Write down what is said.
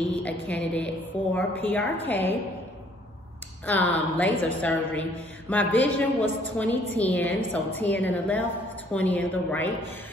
A candidate for PRK laser surgery. My vision was 20/10, so 10 in the left, 20 in the right.